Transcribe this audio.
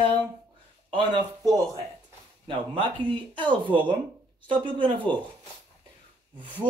L on haar forehead. Nou, maak je die L-vorm, stap je ook weer naar voren.